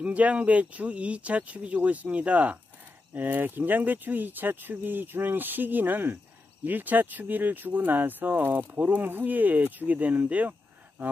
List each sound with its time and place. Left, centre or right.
0.0 s speech: centre